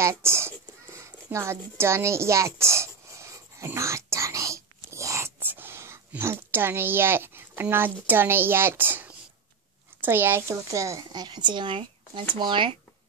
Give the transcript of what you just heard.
Yet. Not done it yet. I'm not done it yet. Not done it yet. I'm not done it yet. So yeah, I can look at it once more.